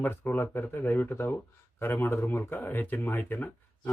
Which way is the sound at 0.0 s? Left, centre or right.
Left.